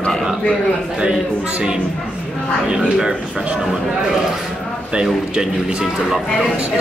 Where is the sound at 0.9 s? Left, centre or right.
Right.